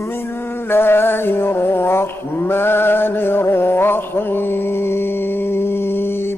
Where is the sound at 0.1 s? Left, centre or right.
Left.